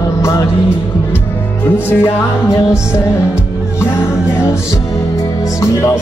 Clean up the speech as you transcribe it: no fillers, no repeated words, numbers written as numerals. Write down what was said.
Mladý kluk, v ruce já měl sen, smíval.